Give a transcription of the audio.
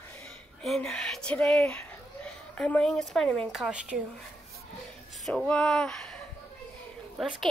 And today I'm wearing a Spider-Man costume. So, let's get